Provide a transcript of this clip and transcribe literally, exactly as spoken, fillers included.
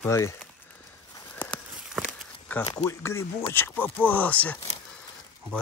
Смотри. Какой грибочек попался.